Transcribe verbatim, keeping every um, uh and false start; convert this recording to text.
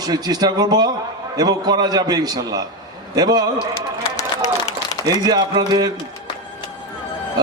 চেষ্টা করব এবং করা যাবে ইনশাল্লাহ। এবং এই যে আপনাদের।